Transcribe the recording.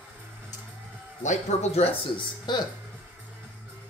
Light purple dresses. Huh.